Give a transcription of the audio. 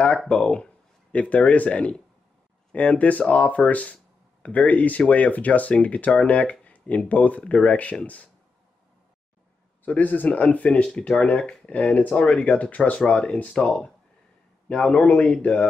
Backbow, if there is any. And this offers a very easy way of adjusting the guitar neck in both directions. So this is an unfinished guitar neck, and it's already got the truss rod installed. Now normally the